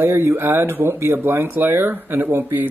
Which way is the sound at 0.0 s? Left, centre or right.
Right.